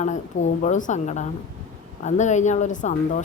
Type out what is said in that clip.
പോകുമ്പോഴും സങ്കടമാണ്, വന്നു കഴിഞ്ഞാലുള്ളൊരു സന്തോഷം.